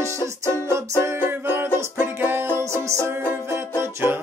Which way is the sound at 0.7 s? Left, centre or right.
Right.